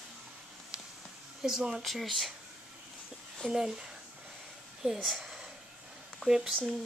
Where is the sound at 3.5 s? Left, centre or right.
Centre.